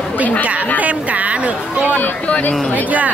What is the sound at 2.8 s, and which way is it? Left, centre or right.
Speech, right.